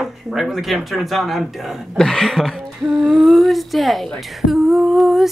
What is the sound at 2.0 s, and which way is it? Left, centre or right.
Speech, centre.